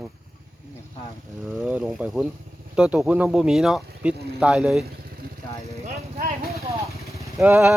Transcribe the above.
นี่ข้าง เออ ลงไปพุ้น ตัวพุ้นเฮาบ่มีเนาะ ปิดตายเลย ปิดตายเลย เอ